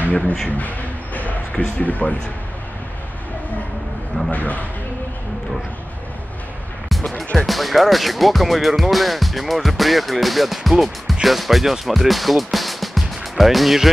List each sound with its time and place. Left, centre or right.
0.5 s train: left
1.8 s speech: left
4.3 s speech: left
7.0 s music: centre
7.3 s speech: centre